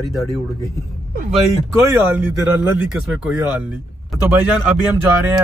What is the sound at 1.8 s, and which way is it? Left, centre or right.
A man's voice, centre.